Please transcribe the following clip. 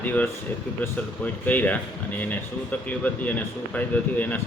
દિવસ acupressure point કર્યા અને એને શું તકલીફ હતી અને શું ફાયદો થયો એના.